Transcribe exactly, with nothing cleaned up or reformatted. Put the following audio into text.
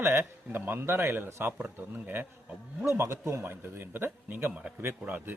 இந்த மந்தார இலையில சாப்பிட்றது வந்துங்க அவ்வளோ மகத்துவம் வாய்ந்தது என்பதை நீங்கள் மறக்கவே கூடாது.